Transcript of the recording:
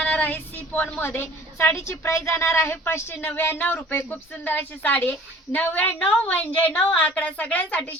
जाणार आहे सिफॉन मध्ये. साडीची प्राइस जाणार आहे 599 रुपये. खूप सुंदर अशी साडी आहे. 99 म्हणजे 9 आकडा सगळ्यांसाठी.